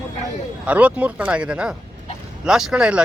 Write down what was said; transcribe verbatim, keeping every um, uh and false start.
ಅರವತ್ತ್ಮೂರು ಕಣ ಆಗಿದೆನಾ? ಲಾಸ್ಟ್ ಕಣ ಇಲ್ಲ.